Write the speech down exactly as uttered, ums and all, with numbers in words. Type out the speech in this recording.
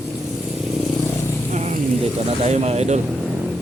Dito na tayo, mga idol.